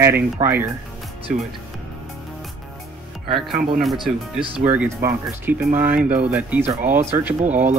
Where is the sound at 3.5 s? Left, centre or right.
Right.